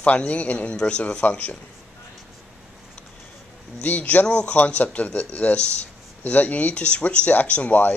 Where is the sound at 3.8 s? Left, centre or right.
Left.